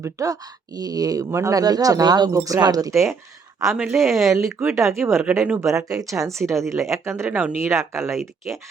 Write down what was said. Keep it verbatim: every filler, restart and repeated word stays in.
ಬಿಟ್ಟು ಈ ಮಣ್ಣಲ್ಲಿ ಚೆನ್ನಾಗಿ ಗೊಬ್ಬರ ಆಗುತ್ತೆ. ಆಮೇಲೆ ಲಿಕ್ವಿಡ್ ಆಗಿ ಹೊರ್ಗಡೆನೂ ಬರೋಕ್ಕೆ ಚಾನ್ಸ್ ಇರೋದಿಲ್ಲ, ಯಾಕಂದರೆ ನಾವು ನೀರು ಹಾಕಲ್ಲ ಇದಕ್ಕೆ.